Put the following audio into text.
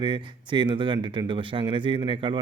ചെയ്യുന്നത് കണ്ടിട്ടുണ്ട്. പക്ഷേ അങ്ങനെ ചെയ്യുന്നതിനേക്കാൾ.